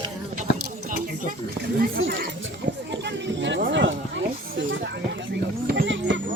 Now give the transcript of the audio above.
Oh, I see.